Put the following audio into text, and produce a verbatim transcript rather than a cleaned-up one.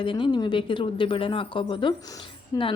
ಇದ್ದೀನಿ. ನಿಮಗೆ ಬೇಕಿದ್ರೆ ಉದ್ದಿಬೇಳೆನೂ ಹಾಕ್ಕೋಬೋದು. ನಾನು.